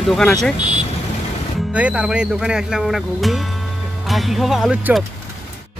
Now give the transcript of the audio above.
দোকান আছে, হয়ে তারপরে এই দোকানে আসলাম আমরা ঘুগনি আর কি খাবো, আলুর চপ।